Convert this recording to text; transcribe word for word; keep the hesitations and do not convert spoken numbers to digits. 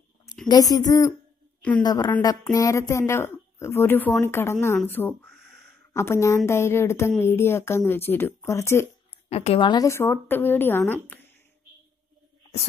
Guys, ഇത് എന്താ പറയണ്ട, നേരത്തെ എന്റെ ഒരു ഫോണിൽ കിടന്നതാണ്. സോ അപ്പോൾ ഞാൻ എന്തായാലും എടുത്തങ്ങ് വീഡിയോ ആക്കാമെന്ന് വെച്ചൊരു കുറച്ച് ഓക്കെ, വളരെ ഷോർട്ട് വീഡിയോ ആണ്.